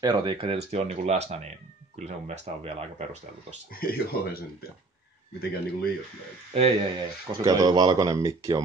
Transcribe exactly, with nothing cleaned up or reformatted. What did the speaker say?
Erotiikka tietysti on niinku läsnä, niin kyllä se mun mielestä on vielä aika perusteltu tuossa. Joo, ei se nyt mitenkään niinku liiaksi meillä. Ei, ei, ei. Koska Kyllä toi valkoinen mikki on.